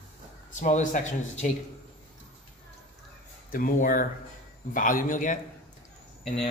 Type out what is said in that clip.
Smaller sections you take, the more volume you'll get. And